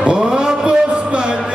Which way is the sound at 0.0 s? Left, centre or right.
Right.